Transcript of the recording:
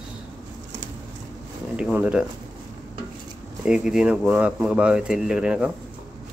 මේ ටික හොඳට ඒකේ තියෙන ගුණාත්මක භාවය තෙල් එකට එනකම්.